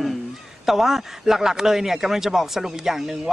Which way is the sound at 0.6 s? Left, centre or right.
Centre.